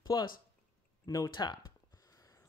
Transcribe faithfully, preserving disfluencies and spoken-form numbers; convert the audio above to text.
Plus, no tap.